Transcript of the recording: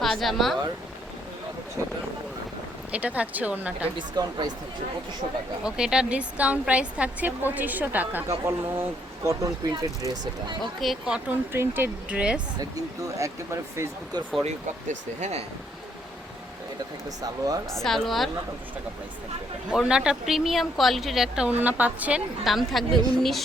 পাজামা। সালোয়ার হচ্ছে এটার ওড়নাটা। এটা থাকছে ওড়নাটা। এটা ডিসকাউন্ট প্রাইস থাকছে 2500 টাকা। ওকে, এটা ডিসকাউন্ট প্রাইস থাকছে 2500 টাকা। কাপালনো cotton printed dress এটা। ওকে, cotton printed dress. এটা কিন্তু একেবারে ফেসবুকের ফরেও কাঁপতেছে। হ্যাঁ, তো এটা থাকবে সালোয়ার আর এটার সালোয়ার। ওড়নাটা 50 টাকা প্রাইস থাকবে এটা। ওড়নাটা প্রিমিয়াম কোয়ালিটির একটা ওড়না পাচ্ছেন, দাম থাকবে 1900।